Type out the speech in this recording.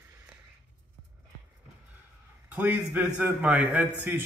Please visit my Etsy